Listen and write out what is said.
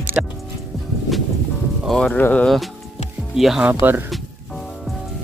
और यहाँ पर।